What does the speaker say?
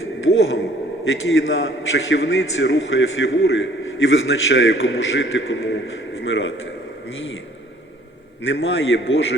Богом, який на шахівниці рухає фігури і визначає, кому жити, кому вмирати. Ні. Немає Божої.